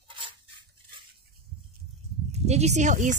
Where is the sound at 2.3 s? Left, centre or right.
Right.